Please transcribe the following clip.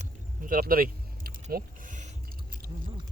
Ang sarap na rin. Oh.